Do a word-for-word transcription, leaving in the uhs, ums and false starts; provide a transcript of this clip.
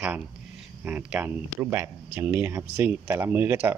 ทาน การรูปแบบอย่างนี้นะครับ ซึ่งแต่ละมื้อก็จะ